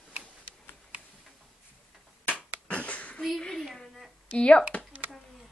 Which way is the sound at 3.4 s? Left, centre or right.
Centre.